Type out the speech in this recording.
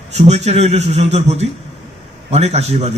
শুভেচ্ছা রইল সুশান্তর প্রতি, অনেক আশীর্বাদ।